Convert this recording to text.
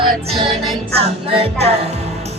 เธอนั้นธรรมดา